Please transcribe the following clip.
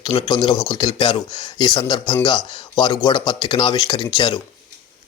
నిర్వాహకులు తెలిపారు. ఈ సందర్భంగా వారు గోడ పత్రికను ఆవిష్కరించారు.